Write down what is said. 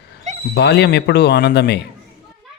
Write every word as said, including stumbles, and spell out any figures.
బాల్యం ఎప్పుడూ ఆనందమే.